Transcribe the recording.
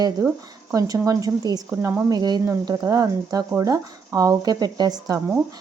లేదు, కొంచెం కొంచెం తీసుకున్నాము, మిగిలింది ఉంటుంది కదా అంతా కూడా ఆవుకే పెట్టేస్తాము.